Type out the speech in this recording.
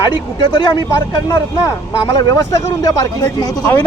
गाडी कुठेतरी आम्ही पार्क करणारच ना, मग आम्हाला व्यवस्था करून द्या पार्किंग.